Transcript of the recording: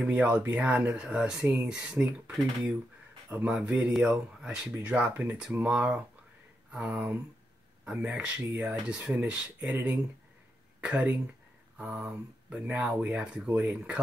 Giving y'all a behind the scenes sneak preview of my video. I should be dropping it tomorrow. I'm actually just finished editing, cutting, but now we have to go ahead and